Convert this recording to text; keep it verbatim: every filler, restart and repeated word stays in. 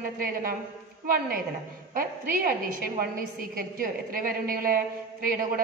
എത്ര എഴുതണം? വൺ എഴുതണം. അപ്പം three addition one is equal to എത്ര വരും നിങ്ങളെ? ത്രീയുടെ കൂടെ.